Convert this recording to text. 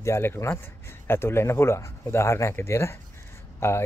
විද්‍යාලයකට වුණත් ඇතුල් වෙන්න පුළුවන්. උදාහරණයක් විදියට.